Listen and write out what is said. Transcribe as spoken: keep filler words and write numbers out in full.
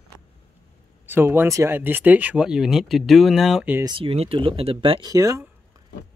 So once you're at this stage, what you need to do now is you need to look at the back here.